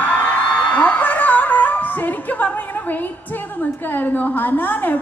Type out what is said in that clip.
അവരാണ് ശരിക്കും പറഞ്ഞ ഇങ്ങനെ വെയിറ്റ് ചെയ്ത് നിൽക്കായിരുന്നു ഹനാൻ.